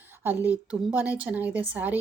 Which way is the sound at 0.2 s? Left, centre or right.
Right.